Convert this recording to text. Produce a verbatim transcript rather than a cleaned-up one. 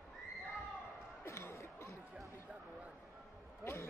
Come siamo in Giovanni?